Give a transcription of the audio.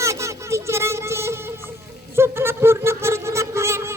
माझ्या टीचरांचे स्वप्न पूर्ण करून दाखवेन.